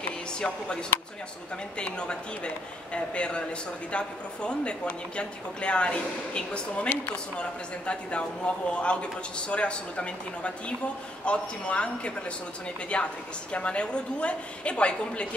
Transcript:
Che si occupa di soluzioni assolutamente innovative per le sordità più profonde, con gli impianti cocleari che in questo momento sono rappresentati da un nuovo audioprocessore assolutamente innovativo, ottimo anche per le soluzioni pediatriche, si chiama Neuro 2, e poi completiamo.